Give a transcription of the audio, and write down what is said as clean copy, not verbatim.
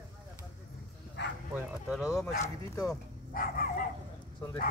Bueno, hasta los dos más chiquititos son de.